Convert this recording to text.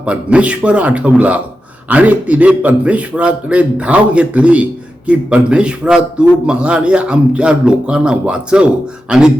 परमेश्वर आठवला आणि तिने परमेश्वराकडे धाव घेतली की परमेश्वरा, तू मला आणि आमच्या लोकांना वाचव. आणि